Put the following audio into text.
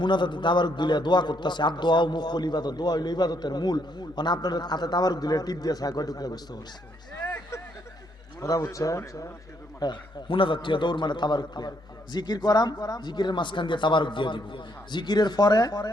মুনাজাতে তাবারুক দিলে দোয়া করতেছে, আর দোয়াও মুখল ইবাদত, দোয়া হইলো ইবাদতের মূল। মানে আপনার হাতে তাবারুক দিলে টিপ দিয়ে ছায় কয় টুকরা বুঝতে পারছে? কথা বুঝছে? হ্যাঁ, মুনাজাত দিয়ে দৌড় মানে তাবারুক দিয়ে জিকির করাম, জিকিরের মাঝখান দিয়ে তাবারুক দিয়ে দিব, জিকিরের পরে।